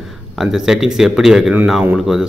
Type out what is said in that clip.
அந்த செட்டிங்ஸ் எப்படி வைக்கணும்னு நான் உங்களுக்கு வந்து